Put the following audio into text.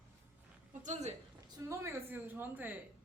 어쩐지 준범이가 지금 저한테.